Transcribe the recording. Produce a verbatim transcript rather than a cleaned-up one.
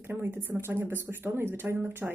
Отримуєте це навчання безкоштовно і, звичайно, навчаєтеся.